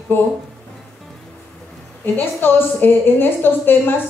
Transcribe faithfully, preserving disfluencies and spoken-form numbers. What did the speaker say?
En estos, eh, en estos temas.